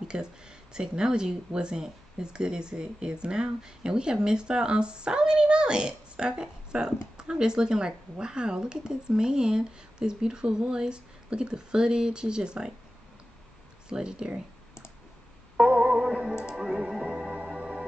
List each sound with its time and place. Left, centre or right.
0.1 s speech: centre
13.8 s speech: centre
15.5 s music: right